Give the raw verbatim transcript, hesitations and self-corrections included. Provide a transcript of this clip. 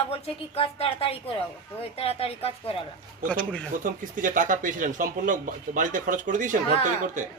বলছে কি কাজ তাড়াতাড়ি করাবো, তো ওই তাড়াতাড়ি কাজ করালাম। প্রথম প্রথম কিস্তি যে টাকা পেয়েছিলেন সম্পূর্ণ বা- বাড়িতে খরচ করে দিয়েছেন ঘর তৈরি করতে?